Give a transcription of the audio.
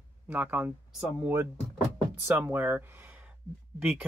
Knock on some wood somewhere, because